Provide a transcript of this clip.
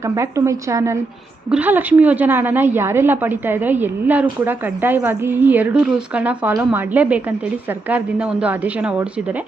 Come back to my channel. Gruhalakshmi Yojana ಹಣನ ಯಾರೆಲ್ಲ ಪಡಿತಾ ಇದ್ದಾರೆ, ಎಲ್ಲರೂ ಕೂಡ ಕಡ್ಡಾಯವಾಗಿ ಈ ಎರಡು ರೂಲ್ಸ್ಗಳನ್ನ ಫಾಲೋ ಮಾಡಲೇಬೇಕಂತೇಳಿ ಸರ್ಕಾರದಿಂದ ಒಂದು ಆದೇಶನ ಹೊರಡಿಸಿದ್ದಾರೆ.